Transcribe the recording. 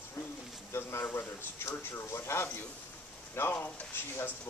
Through, doesn't matter whether it's church or what have you. Now she has to go.